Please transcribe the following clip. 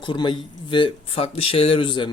Kurma ve farklı şeyler üzerine.